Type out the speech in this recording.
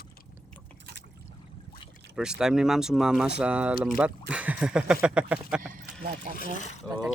First time ni ma'am sumama sa lambat. Bata ko. Oo.